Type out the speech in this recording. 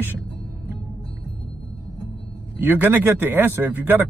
You're going to get the answer. If you got a